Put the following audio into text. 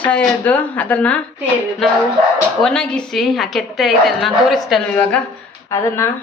ಕಷಾಯದ್ದು ಅದನ್ನ ನಾವು ಒಣಗಿಸಿ ಆ ಕೆತ್ತೆ ಇದೆಲ್ಲ ನಾನು ತೋರಿಸ್ತೇನೆ ಇವಾಗ ಅದನ್ನ.